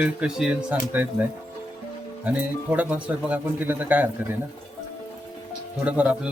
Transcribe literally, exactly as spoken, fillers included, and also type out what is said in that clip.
वेळ कशी येईल सांगता येत नाही आणि थोडाफार स्वयंपाक आपण केला तर काय हरकत आहे ना, थोडंफार आपल्याला.